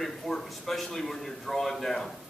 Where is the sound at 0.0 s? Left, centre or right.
Centre.